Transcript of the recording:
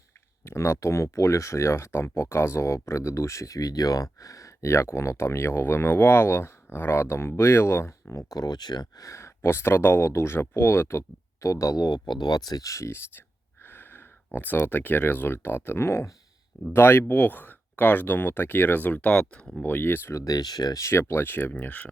На тому полі, що я там показував в предыдущих відео, як воно там його вимивало, градом било. Ну, коротше, пострадало дуже поле, то дало по 26. Оце отакі результати. Ну, дай Бог кожному такий результат, бо є в людей ще плачевніше.